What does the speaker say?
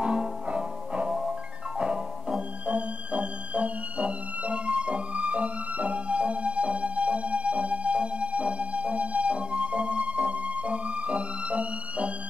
(no speech)